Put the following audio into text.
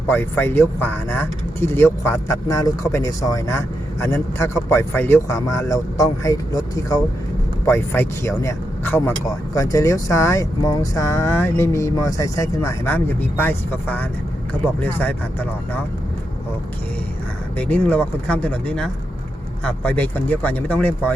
ปล่อยไฟเลี้ยวขวานะ ที่เลี้ยวขวาตัดหน้ารถเข้าไปในซอยนะ อันนั้นถ้าเขาปล่อยไฟเลี้ยวขวามา เราต้องให้รถที่เขาปล่อยไฟเขียวเนี่ยเข้ามาก่อน ก่อนจะเลี้ยวซ้ายมองซ้ายไม่มีมอเตอร์ไซค์แทรกขึ้นมาเห็นไหมมันจะมีป้ายสีฟ้าๆเนี่ยเขาบอกเลี้ยวซ้ายผ่านตลอดเนาะ โอเคเบรกนิดนึงระวังคนข้ามถนนด้วยนะ ปล่อยเบรกก่อนเดียวก่อนยังไม่ต้องเร่งปล่อย